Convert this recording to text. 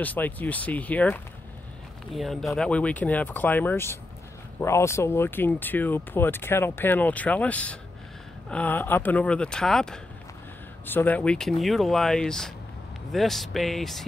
Just like you see here. And that way we can have climbers. We're also looking to put cattle panel trellis up and over the top so that we can utilize this space.